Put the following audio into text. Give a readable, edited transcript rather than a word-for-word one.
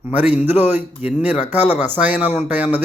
మరి ఇందులో ఎన్ని రకాల రసాయనాలు ఉంటాయన్నది.